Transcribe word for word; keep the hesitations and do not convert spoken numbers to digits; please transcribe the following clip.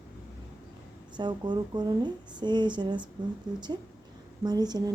સાવ કોરું કોરું નહીં, સહેજ રસ પૂરતું છે. મારી ચેનલ.